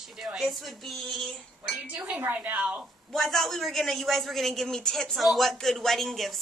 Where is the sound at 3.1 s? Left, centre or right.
Centre.